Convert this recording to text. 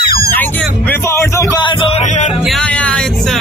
Thank you. We found some fans over here. Yeah, it's.